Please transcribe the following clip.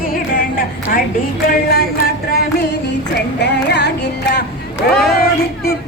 ഇടേണ്ട, അടികൊള്ളാൻ മാത്രമിനി ചെണ്ടയാകില്ല. ഓ.